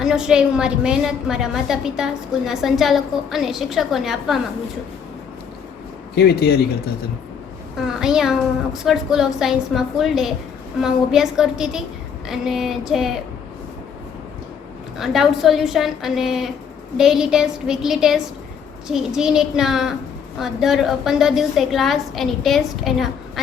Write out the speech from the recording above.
આનો શ્રેય હું મારી મહેનત, મારા માતા પિતા, સ્કૂલના સંચાલકો અને શિક્ષકોને આપવા માગું છું. કેવી તૈયારી કરતા હતા? અહીંયા Oxford school of સાયન્સમાં ફૂલ ડેમાં હું અભ્યાસ કરતી હતી અને જે ડાઉટ સોલ્યુશન અને daily test, weekly test, જી નીટના દર 15 દિવસે ક્લાસ, એની ટેસ્ટ, એના.